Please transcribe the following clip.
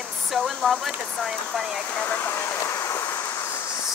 I'm so in love with, it's not even funny. I can never find it.